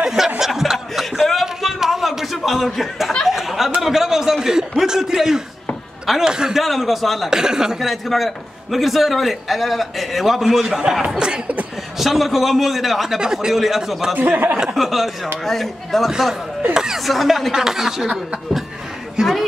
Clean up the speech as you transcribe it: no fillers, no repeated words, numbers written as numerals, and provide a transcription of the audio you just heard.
Waaba moodi maxaa la ku shub hadalka. Haddana kala qabsamtay. 1 2 3 Ayub. Anoo soo daala markaa soo hadlaa. Kana inta ka bacda. Markii soo yar wale waaba moodi ba. Shan marka waa moodi dhaga hadda bax Qoryooley aad soo baratay. Ay, dalaq dalaq sax miyaani kala kuu sheego.